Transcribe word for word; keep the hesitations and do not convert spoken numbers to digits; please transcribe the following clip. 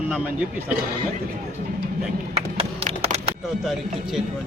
ఉన్నామని చెప్పి ఈ సందర్భంగా తెలియజేస్తున్నాం. Thank you. ఒకటో తారీఖు ఇచ్చేటువంటి.